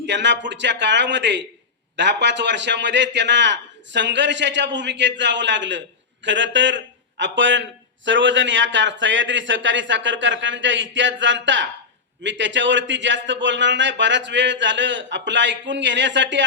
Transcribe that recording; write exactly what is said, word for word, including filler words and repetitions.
त्यांना पुढच्या काळामध्ये दहा पाच वर्षामध्ये त्यांना संघर्षाच्या भूमिकेत जावं लागलं. खरं तर आपण सर्वजण या कार सह्याद्री सहकारी साखर कारखान्याचा इतिहास जाणता. मी त्याच्यावरती जास्त बोलणार नाही, बराच वेळ झालं आपला ऐकून घेण्यासाठी.